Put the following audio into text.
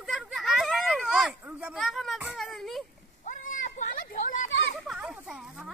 रुक जा।